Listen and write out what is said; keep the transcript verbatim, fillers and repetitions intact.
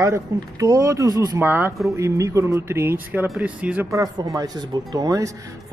Com todos os macro e micronutrientes que ela precisa para formar esses botões.